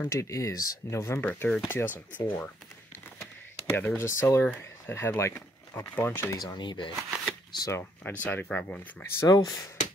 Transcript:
Date is November 3rd, 2004. Yeah, there was a seller that had like a bunch of these on eBay. So I decided to grab one for myself.